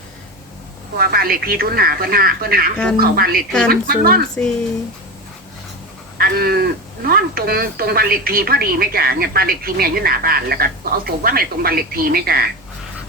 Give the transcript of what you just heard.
เพราะว่าบ้านเลขที่ทุนหาเพิ่นหามศพเข้าบ้านเลขที่ กัน มันนอน 04 อันนอนตรงบ้านเลขที่พอดีไหมจ้ะเนี่ยบ้านเลขที่แม่อยู่หน้าบ้านแล้วก็เอาศพวางไว้ตรงบ้านเลขที่ไหมจ้ะ